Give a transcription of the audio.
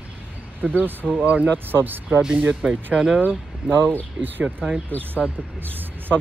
To those who are not subscribing yet my channel, now is your time to.